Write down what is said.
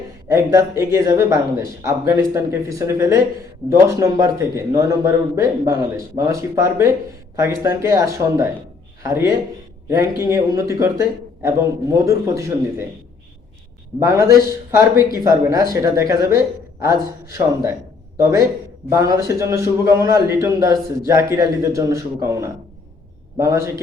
এক ধাপ এগিয়ে যাবে বাংলাদেশ। আফগানিস্তানকে পিছনে ফেলে 10 নম্বর থেকে 9 নম্বরে উঠবে বাংলাদেশ। বাংলাদেশ কি পারবে পাকিস্তানকে আজ সন্ধ্যায় হারিয়ে র্যাঙ্কিংয়ে উন্নতি করতে এবং মধুর প্রতিশোধ নিতে? বাংলাদেশ পারবে কি পারবে না সেটা দেখা যাবে আজ সন্ধ্যায়। তবে বাংলাদেশের জন্য শুভকামনা, লিটন দাস, জাকির আলীদের জন্য শুভকামনা। বাংলাদেশের।